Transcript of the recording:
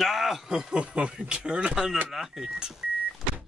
No! Turn on the light.